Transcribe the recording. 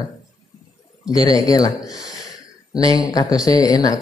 Nderekke lah. Neng kadose enak.